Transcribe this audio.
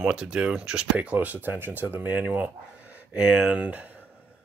What to do, just pay close attention to the manual. And